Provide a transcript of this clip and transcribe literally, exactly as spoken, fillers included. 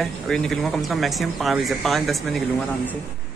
अभी निकलूँगा कम से कम मैक्सिमम पाँच बजे से, पाँच दस में निकलूँगा आराम से।